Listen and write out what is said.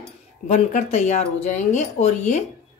बनकर तैयार हो जाएंगे और ये।